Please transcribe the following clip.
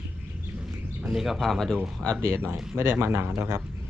อันนี้ก็พามาดูอัปเดตหน่อย ไม่ได้มานานแล้วครับ